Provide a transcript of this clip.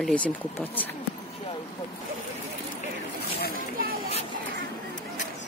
Лезем купаться.